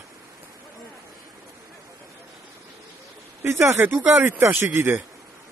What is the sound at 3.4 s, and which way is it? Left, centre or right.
Speech, right.